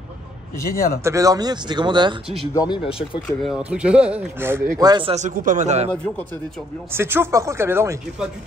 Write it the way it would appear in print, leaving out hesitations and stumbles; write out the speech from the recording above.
Génial. T'as bien dormi? C'était comment derrière? Si, j'ai dormi, mais à chaque fois qu'il y avait un truc, je me réveillais comme ça. Ouais, ça secoue pas mal derrière. Comme en avion quand il y a des turbulences. C'est Chouf par contre qui a bien dormi. J'ai pas du